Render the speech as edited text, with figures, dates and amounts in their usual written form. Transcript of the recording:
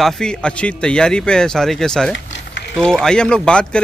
काफ़ी अच्छी तैयारी पे है सारे के सारे। तो आइए हम लोग बात करें।